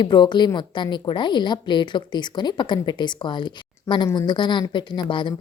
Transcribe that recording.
ఈ బ్రోకలీ మొత్తాన్ని కూడా ఇలా ప్లేట్లోకి తీసుకొని పక్కన పెట్టేసుకోవాలి. మనం ముందుగా నానబెట్టిన బాదం.